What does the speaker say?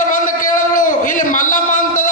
ಬಂದು ಕೇಳಿದ್ಳು, ಇಲ್ಲಿ ಮಲ್ಲಮ್ಮ ಅಂತದ.